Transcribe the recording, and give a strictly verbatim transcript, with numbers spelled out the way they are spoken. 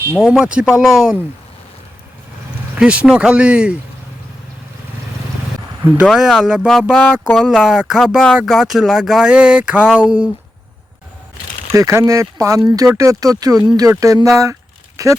মৌমাছি পালন, কৃষ্ণখালী। দয়াল বাবা কলা খাবা, গাছ লাগায়ে খাও। এখানে পান জোটে তো চুন জোটে না।